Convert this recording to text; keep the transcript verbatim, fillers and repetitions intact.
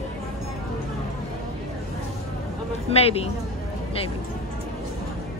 Maybe. Maybe.